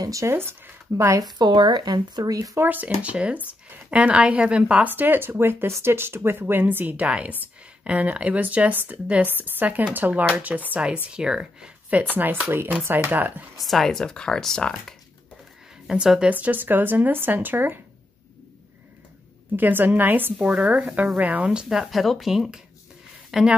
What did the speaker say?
Inches by 4 3/4 inches, and I have embossed it with the Stitched with Whimsey dies, and it was just this second to largest size here. Fits nicely inside that size of cardstock. And so this just goes in the center, gives a nice border around that petal pink. And now